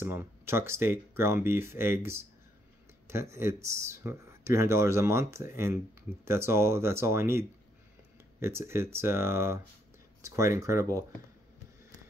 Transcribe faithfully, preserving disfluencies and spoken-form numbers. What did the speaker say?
Chuck steak, ground beef, eggs. It's three hundred dollars a month, and that's all. That's all I need. It's it's uh, it's quite incredible.